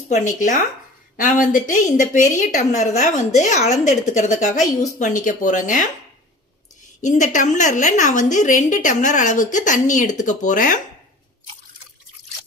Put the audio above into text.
பண்ணிக்கலாம். நான் வந்துட்டு இந்த பெரிய டம்ளர் தான் வந்து அளந்து எடுத்துக்கிறதுக்காக யூஸ் பண்ணிக்க போறேங்க. இந்த டம்ளர்ல நான் வந்து 2 டம்ளர் அளவுக்கு தண்ணி எடுத்துக்க போறேன்.